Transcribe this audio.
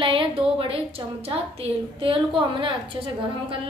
लाए हैं 2 बड़े चमचा तेल। तेल को हमने अच्छे से गर्म कर।